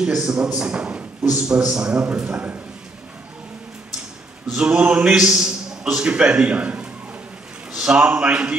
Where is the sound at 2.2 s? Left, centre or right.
Right.